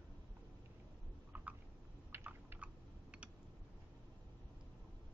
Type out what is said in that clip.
(no speech)